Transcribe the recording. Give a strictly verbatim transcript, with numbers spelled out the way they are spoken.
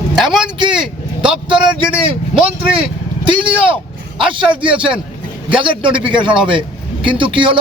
এমনকি দপ্তরের যিনি মন্ত্রী তিনিও আশ্বাস দিয়েছেন গ্যাজেট নোটিফিকেশন হবে, কিন্তু কি হলো?